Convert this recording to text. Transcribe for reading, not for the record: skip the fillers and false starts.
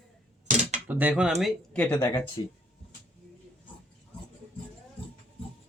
তো দেখুন আমি কেটে দেখাচ্ছি।